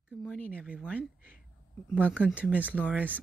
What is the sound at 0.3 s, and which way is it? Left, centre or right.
Speech, centre.